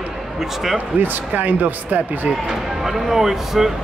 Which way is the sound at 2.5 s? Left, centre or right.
Centre.